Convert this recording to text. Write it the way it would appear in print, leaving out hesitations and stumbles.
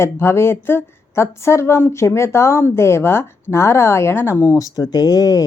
యద్భవేత్ తత్సర్వం క్షమ్యతాం దేవ నారాయణ నమోస్తుతే.